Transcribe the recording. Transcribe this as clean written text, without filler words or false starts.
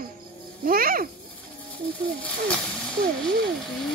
Nè.